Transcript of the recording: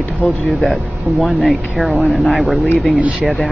Told you that one night Carolyn and I were leaving and she had to